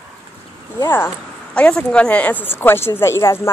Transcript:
Yeah, I guess I can go ahead and answer some questions that you guys might.